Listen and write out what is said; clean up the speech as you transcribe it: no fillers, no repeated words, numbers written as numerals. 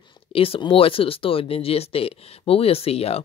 It's more to the story than just that. But we'll see, y'all.